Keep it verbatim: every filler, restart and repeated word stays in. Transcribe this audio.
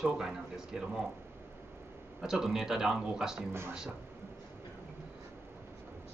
紹介なんですけども、ちょっとネタで暗号化してみました。